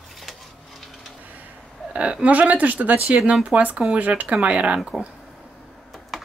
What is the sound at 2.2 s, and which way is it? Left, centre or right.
Speech, right.